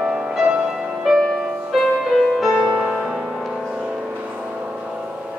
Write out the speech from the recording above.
(no speech)